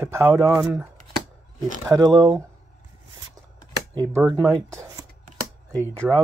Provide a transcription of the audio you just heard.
Hippowdon, a Petilil, a Bergmite, a